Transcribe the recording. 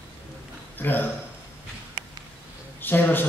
र 100 वर्ष।